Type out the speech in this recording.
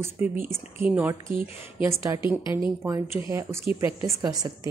उस पर भी इसकी नॉट की या starting ending point जो है उसकी प्रैक्टिस कर सकते हैं।